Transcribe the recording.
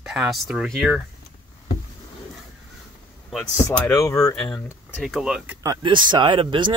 Pass through here. Let's slide over and take a look at this side of business.